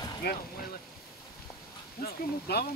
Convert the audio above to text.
Не. Пускам му, давам.